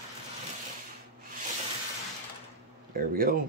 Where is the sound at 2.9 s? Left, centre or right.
Right.